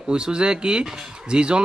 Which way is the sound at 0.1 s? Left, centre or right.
Right.